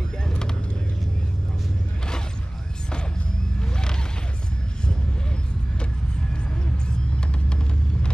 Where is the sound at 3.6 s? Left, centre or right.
Centre.